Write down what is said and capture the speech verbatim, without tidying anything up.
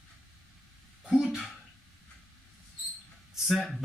Кут С.